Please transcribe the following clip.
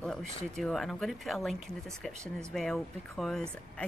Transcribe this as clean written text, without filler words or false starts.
Little studio, and I'm going to put a link in the description as well, because I